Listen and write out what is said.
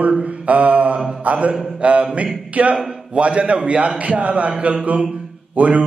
അത് മിക്ക വചന വ്യാഖ്യാതാക്കൾക്കും ഒരു